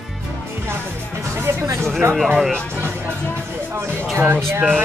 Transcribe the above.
So here we are at Trellis Bay.